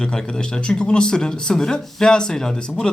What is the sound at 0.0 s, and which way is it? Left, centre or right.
Speech, centre.